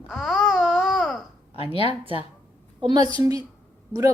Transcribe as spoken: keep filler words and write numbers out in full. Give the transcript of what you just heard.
어. 아니야? 자, 엄마 준비. 물어.